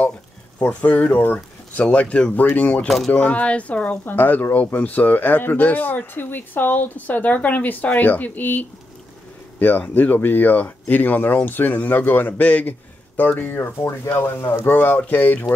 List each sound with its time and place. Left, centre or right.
0.6 s speech: left
4.0 s speech: left
15.0 s speech: left